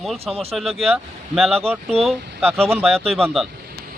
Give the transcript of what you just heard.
মূল সমস্যা হইল গিয়া মেলাঘর টু কাকড়াবন বায়াতই বান্দাল।